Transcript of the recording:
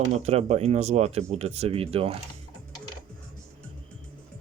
Треба і назвати буде це відео.